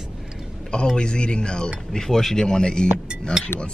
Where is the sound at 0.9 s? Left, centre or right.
Left.